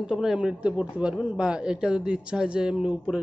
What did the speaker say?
কিন্তু আপনারা এমনিতে পড়তে পারবেন, বা এটা যদি ইচ্ছা হয় যে এমনি উপরে।